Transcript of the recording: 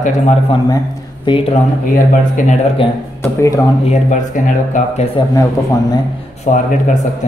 जो हमारे फ़ोन में पीट्रॉन ईयरबड्स के नेटवर्क हैं, तो पीट्रॉन ईयरबड्स के नेटवर्क का आप कैसे अपने ओप्पो फ़ोन में फॉरवर्ड कर सकते हैं।